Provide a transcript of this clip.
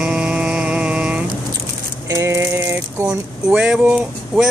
Con huevo.